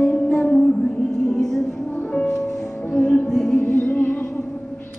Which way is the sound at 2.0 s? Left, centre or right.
Left.